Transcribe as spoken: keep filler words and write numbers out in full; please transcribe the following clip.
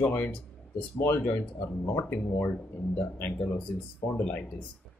Joints, the small joints are not involved in the ankylosing spondylitis.